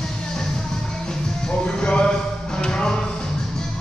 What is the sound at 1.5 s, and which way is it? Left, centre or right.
Music, left.